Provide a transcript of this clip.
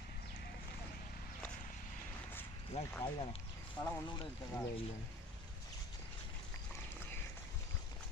இதான் காய் தானே. பழம் ஒன்று கூட இருக்காதா? இல்லை இல்லை.